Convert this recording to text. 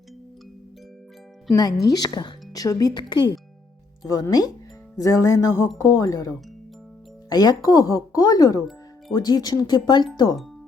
На ніжках чобітки. Вони зеленого кольору. А якого кольору у дівчинки пальто?